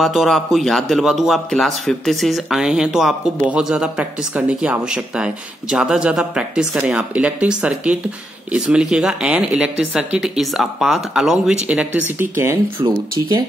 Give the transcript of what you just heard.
बात और आपको याद दिलवा दूं, आप क्लास 5th से आए हैं तो आपको बहुत ज्यादा प्रैक्टिस करने की आवश्यकता है, ज्यादा से ज्यादा प्रैक्टिस करें आप। इलेक्ट्रिक सर्किट, इसमें लिखिएगा an electric circuit is a path along which electricity can flow, ठीक है।